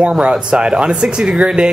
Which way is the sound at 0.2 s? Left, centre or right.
Right.